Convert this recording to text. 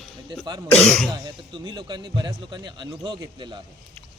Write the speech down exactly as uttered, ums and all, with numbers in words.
म्हणजे ते फार महत्त्वाचं आहे. आता तुम्ही लोकांनी, बऱ्याच लोकांनी अनुभव घेतलेला आहे.